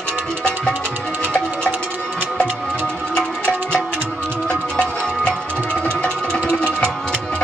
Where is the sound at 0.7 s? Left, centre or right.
Right.